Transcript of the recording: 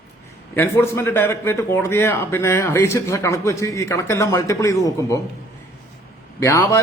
enforcement directorate കോടതിയെ പിന്നെ അറിയിച്ചിട്ടുള്ള കണക്ക് വെച്ച് ഈ കണക്കെല്ലാം മൾട്ടിപ്പിൾ ചെയ്ത് നോക്കുമ്പോൾ വ്യാപാര